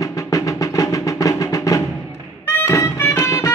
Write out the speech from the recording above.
(no speech)